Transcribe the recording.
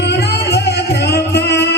Brahma.